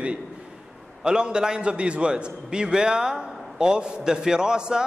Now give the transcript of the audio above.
Along the lines of these words, beware of the firasa